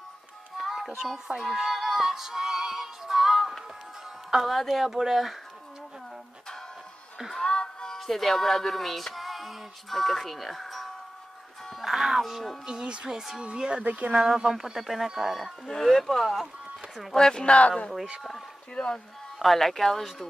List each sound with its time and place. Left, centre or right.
0.6 s music: centre
4.5 s speech: centre
7.3 s music: centre
8.0 s music: centre
12.6 s speech: right
13.8 s speech: right
14.1 s speech: centre
15.6 s speech: centre
17.1 s speech: centre
17.5 s speech: left
18.8 s speech: centre